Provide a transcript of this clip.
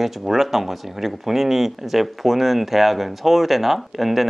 줄 몰랐던 거지. 그리고 본인이 이제 보는 대학은 서울대나 연대나.